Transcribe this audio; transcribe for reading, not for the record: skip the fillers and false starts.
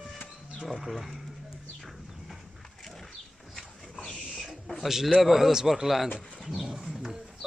تبارك الله. جلابه وحده تبارك الله عندها.